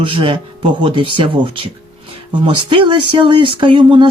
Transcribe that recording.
Уже, погодився вовчик. Вмостилася лиска йому на